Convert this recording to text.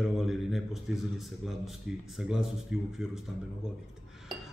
Verovali ili ne, postizanje saglasnosti u okviru stambenog objekta.